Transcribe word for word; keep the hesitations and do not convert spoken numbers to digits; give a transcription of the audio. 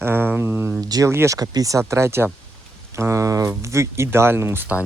Ем, G L E п'ятдесят три е, в ідеальному стані.